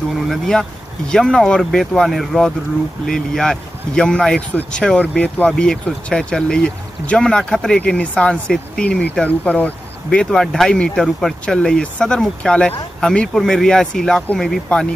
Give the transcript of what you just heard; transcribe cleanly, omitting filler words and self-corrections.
दोनों नदियां यमुना और बेतवा ने रौद्र रूप ले लिया है। यमुना 106 और बेतवा भी 106 चल रही है। जमुना खतरे के निशान से 3 मीटर ऊपर और बेतवा 2.5 मीटर ऊपर चल रही है। सदर मुख्यालय हमीरपुर में रिहायशी इलाकों में भी पानी।